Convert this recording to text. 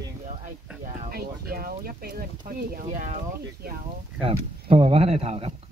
เขียว ไอ้เขียว ไอ้เขียว อย่าไปเอิ้นพ่อเขียว พี่เขียว พี่เขียว ครับ เพราะว่าบ่ทันได้เฒ่าครับ